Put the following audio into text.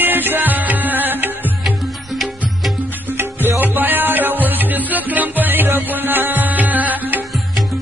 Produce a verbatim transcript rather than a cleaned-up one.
بې وفا یاره اوس دې څه کړم بیرغونه.